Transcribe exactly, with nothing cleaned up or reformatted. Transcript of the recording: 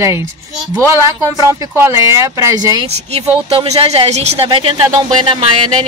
Gente, vou lá comprar um picolé pra gente e voltamos já já. A gente ainda vai tentar dar um banho na Maia, né,